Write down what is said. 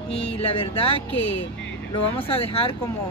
Y la verdad que lo vamos a dejar como